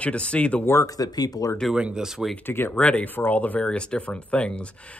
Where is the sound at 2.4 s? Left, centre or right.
Left.